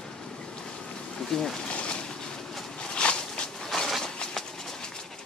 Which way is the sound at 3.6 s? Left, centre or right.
Centre.